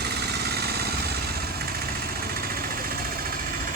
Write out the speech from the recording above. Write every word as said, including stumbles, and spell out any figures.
(no speech)